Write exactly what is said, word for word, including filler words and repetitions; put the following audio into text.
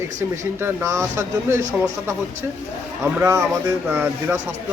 X ray মেশিনটা না আসার জন্য এই সমস্যাটা হচ্ছে। আমরা আমাদের জেলা স্বাস্থ্য।